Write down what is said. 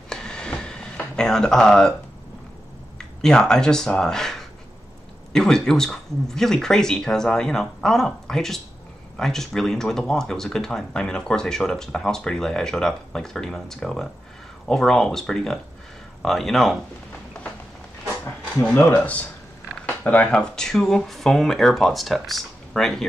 And yeah, I just, it was really crazy because, you know, I don't know. I just really enjoyed the walk. It was a good time. I mean, of course, I showed up to the house pretty late. I showed up like 30 minutes ago, but overall, it was pretty good. You know, you'll notice that I have two foam AirPods tips right here.